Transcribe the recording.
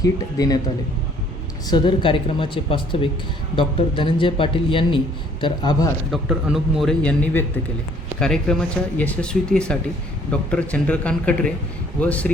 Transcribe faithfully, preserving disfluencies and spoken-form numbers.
Kit देण्यात आले. सदर कार्यक्रमाचे प्रास्ताविक डॉक्टर धनंजय पाटील यांनी तर आभार डॉक्टर अनुप मोरे यांनी व्यक्त केले. कार्यक्रमाच्या यशस्वीतेसाठी डॉक्टर चंद्रकांत कटरे व श्री.